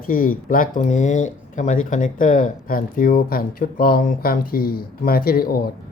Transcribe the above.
ที่ปลั๊กตรงนี้เข้ามาที่ connector ผ่านฟิวส์ผ่านชุดกรองความถี่มาที่ไดโอด